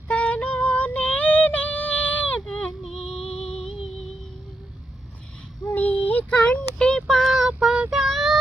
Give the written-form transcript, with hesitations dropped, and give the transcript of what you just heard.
తను నేనేనని నీ కంటి పాపగా.